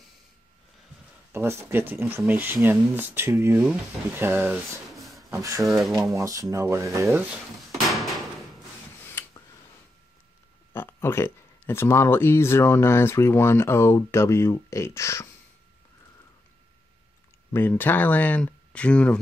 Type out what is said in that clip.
But let's get the informations to you, because I'm sure everyone wants to know what it is. Okay, it's a model E09310WH. Made in Thailand, June of